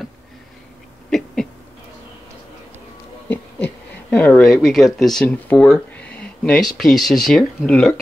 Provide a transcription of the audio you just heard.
All right, we got this in four nice pieces here. Look.